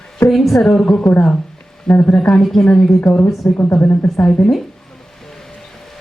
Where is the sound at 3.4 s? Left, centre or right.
Left.